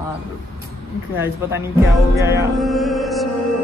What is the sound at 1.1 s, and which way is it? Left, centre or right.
Speech, centre.